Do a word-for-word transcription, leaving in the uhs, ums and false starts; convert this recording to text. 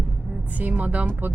Ці мадам.